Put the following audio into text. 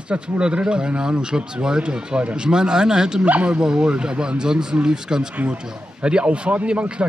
Zweiter oder Dritter? Keine Ahnung, ich glaube Zweiter. Zweiter. Ich meine, einer hätte mich mal überholt, aber ansonsten lief es ganz gut, ja. Ja, die Auffahrten, die waren knackig.